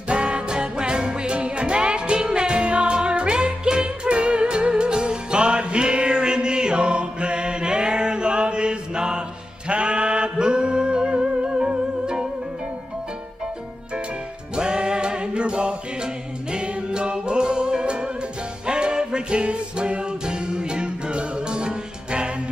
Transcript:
Bad that when we are necking, they are wrecking crew. But here in the open air, love is not taboo. When you're walking in the wood, every kiss will do you good. And